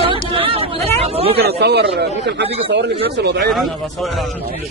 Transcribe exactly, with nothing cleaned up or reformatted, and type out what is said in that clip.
ممكن اتصور، ممكن حد يجي يصورني بنفس الوضعية دي؟